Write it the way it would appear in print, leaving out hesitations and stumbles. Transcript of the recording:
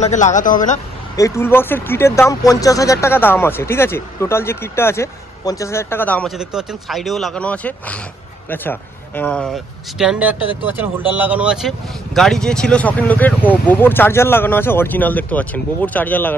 আপনাকে লাগাতে হবে না। এই টুল বক্সের কিটের দাম 50,000 টাকা দাম আছে, ঠিক আছে। টোটাল যে কিটটা আছে 50,000 টাকা দাম আছে, দেখতে পাচ্ছেন সাইডেও লাগানো আছে। আচ্ছা, স্ট্যান্ডে একটা দেখতে পাচ্ছেন হোল্ডার লাগানো আছে। গাড়ি যে ছিল শখিন লোকের, ও বোবোর চার্জার লাগানো আছে, অরিজিনাল দেখতে পাচ্ছেন বোবোর চার্জার লাগানো।